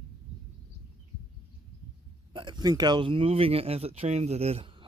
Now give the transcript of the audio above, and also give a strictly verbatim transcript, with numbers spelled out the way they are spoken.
I think I was moving it as it transited.